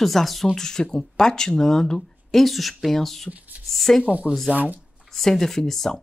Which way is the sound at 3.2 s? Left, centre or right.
Right.